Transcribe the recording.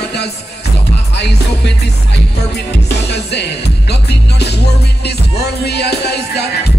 Brothers, so my eyes open, deciphering these others end. Nothing not sure in this world, realize that.